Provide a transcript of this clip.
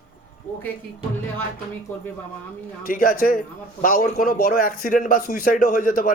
ওকে কি করলে হয় তুমি করবে বাবা, আমি ঠিক আছে, বা ওর কোনো বড় অ্যাক্সিডেন্ট বা সুইসাইডও হয়ে যেতে পারে।